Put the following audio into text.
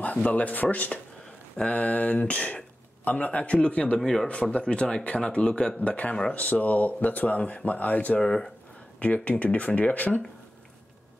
The left first, and I'm not actually looking at the mirror. For that reason I cannot look at the camera, so that's why my eyes are directing to different direction.